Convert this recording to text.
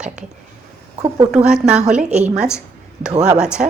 থাকে। খুব পটু হাত না হলে এই মাছ ধোয়া বাছা।